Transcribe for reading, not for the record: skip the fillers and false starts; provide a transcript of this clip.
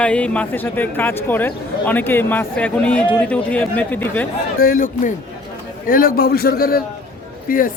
এই মাছের সাথে কাজ করে, অনেকে এই মাছ এখনই ঝুড়িতে উঠিয়ে মেপে দিবে। এই লোক মেন, এই লোক বাবুল সরকারের পিএস।